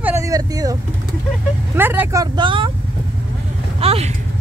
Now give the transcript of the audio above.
Pero divertido. Me recordó. Ah.